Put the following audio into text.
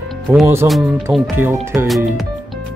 붕어섬 돈키호테의.